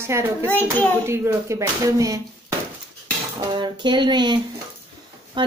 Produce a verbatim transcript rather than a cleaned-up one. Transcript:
शार होके स्कूटी गुटी रोक के बैठे हुए हैं और खेल रहे हैं। और।